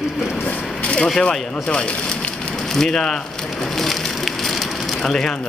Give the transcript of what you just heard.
No se vaya, no se vaya. Mira, Alejandra.